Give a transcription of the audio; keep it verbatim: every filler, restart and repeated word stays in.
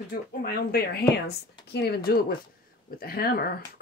Do it with my own bare hands. Can't even do it with, with the hammer.